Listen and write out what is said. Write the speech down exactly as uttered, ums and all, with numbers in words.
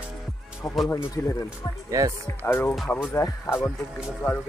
সফল হৈ নুঠিলহেঁতেন। য়েছ। আৰু ভাবোঁ যে আগন্তুক দিনতো আৰু।